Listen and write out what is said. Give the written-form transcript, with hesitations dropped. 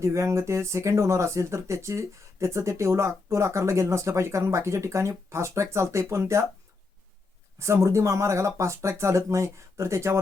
दिव्यांग ते second owner असेल तर त्याचं ते टोल आकारलं गेलं नसलं पाहिजे, कारण बाकीच्या ठिकाणी फास्टॅग चालतंय पण त्या समृद्धी महामार्गाला फास्टॅग चालत नाही. तर त्याच्यावर.